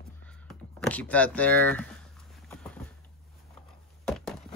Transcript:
Keep that there.